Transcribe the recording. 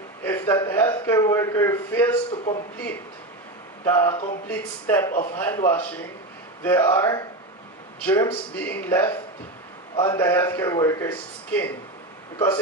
If that healthcare worker fails to complete the complete step of hand washing, there are germs being left on the healthcare worker's skin because